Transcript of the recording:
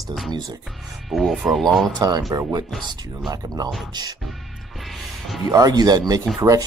Does music, but will for a long time bear witness to your lack of knowledge. If you argue that making corrections